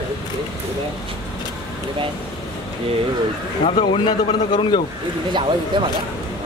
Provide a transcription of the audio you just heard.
आता ऊन नाही तोपर्यंत करून घेऊ. आवाज येते मला.